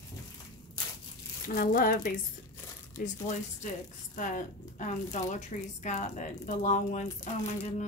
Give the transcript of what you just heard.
And I love these glue sticks that Dollar Tree's got, the long ones. Oh my goodness.